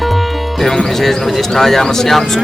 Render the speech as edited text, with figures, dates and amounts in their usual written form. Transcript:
ఏవం విశేష విశిష్టాయామస్యాం.